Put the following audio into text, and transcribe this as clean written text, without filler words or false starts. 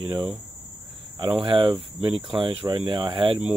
You know, I don't have many clients right now. I had more.